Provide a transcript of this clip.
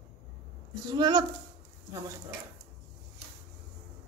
Esto es una nota. Vamos a probar.